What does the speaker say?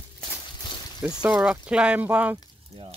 The sorrel climb on. Yeah.